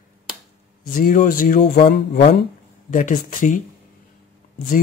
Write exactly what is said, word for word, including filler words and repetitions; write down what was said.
zero zero one one, that is three, zero.